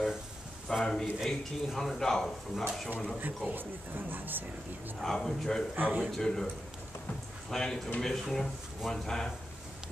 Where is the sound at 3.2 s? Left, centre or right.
Right.